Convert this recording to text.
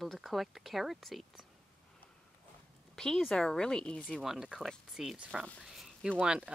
To collect carrot seeds. Peas are a really easy one to collect seeds from. You want